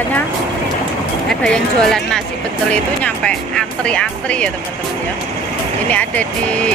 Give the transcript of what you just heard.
Ada yang jualan nasi pecel itu nyampe antri-antri ya teman-teman ya. Ini ada di